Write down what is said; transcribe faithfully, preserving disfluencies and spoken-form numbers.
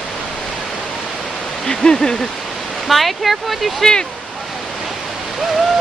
Maya, careful with your shoes.